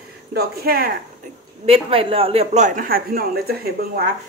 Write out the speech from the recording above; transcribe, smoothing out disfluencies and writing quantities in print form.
ดอกแคเด็ดไว้แล้วเรียบร้อยนะคะ พี่น้อง เดี๋ยวจะให้เบิ่งว่า